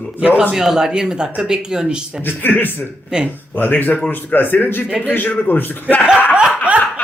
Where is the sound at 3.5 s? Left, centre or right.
Left.